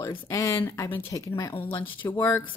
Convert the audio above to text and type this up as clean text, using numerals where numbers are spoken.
in. I've been taking my own lunch to work, so